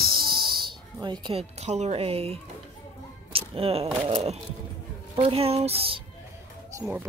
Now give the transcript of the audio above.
I could color a birdhouse. Some more.